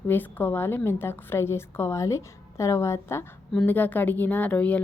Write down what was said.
వేసుకోవాలి. మెంతాకు ఫ్రై చేసుకోవాలి. తర్వాత ముందుగా కడిగిన రొయ్యలు.